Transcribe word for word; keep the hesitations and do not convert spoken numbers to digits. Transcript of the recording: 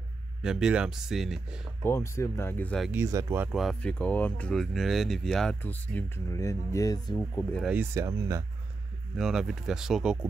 mia mbili hamsini. Kwa hiyo msiwe mnaagiza agiza tu watu wa Afrika, oh, mtununulieni viatu, sijui mtununulieni jezi huko bei rahisi, hamna. Naona vitu vya soka huku.